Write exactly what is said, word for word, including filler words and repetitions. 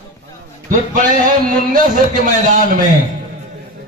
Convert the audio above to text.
टूट पड़े हैं मुनगा सर के मैदान में।